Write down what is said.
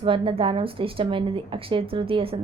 స్వర్ణ దానం శ్రేష్టమైనది. అక్షయ తృతీయ.